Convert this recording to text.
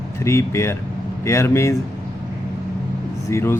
3 pair. Pair means 0.